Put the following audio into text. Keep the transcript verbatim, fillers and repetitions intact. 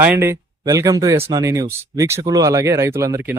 Hi అండి, welcome to S Nani news. వీక్షకులు అలాగే రైతులందరికీ.